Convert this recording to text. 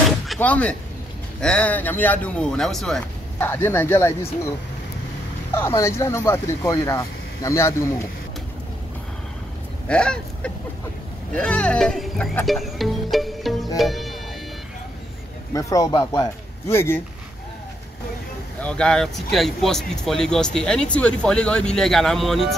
Kwame. Eh, Nyame adom o, na wo so ɛ? I dey Naija like this o. Ah, my Nigerian number to dey call you now. Nyame adom o. Eh? Yeah. Yeah. My friend back, why? You again? Oga, your ticket, you poor speed for Lagos State. Anything wey do for Lagos wey be illegal na money.